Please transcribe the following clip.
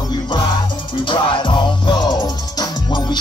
We ride on poles. When we